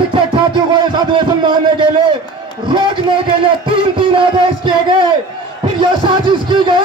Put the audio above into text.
शिक्षक साथियों को इस अधिवेशन में आने के लिए, रोकने के लिए 3-3 आदेश किए गए। फिर यह साजिश की गई।